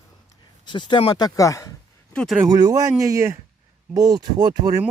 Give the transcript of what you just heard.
Система така. Тут регулювання є, болт, отвори.